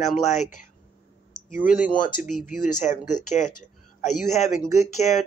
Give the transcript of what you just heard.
I'm like, you really want to be viewed as having good character. Are you having good character?